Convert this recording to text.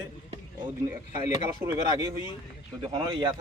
ও দিন খেলা শুরু অইবার আগে হইয়ি, যদি হনো ইয়া।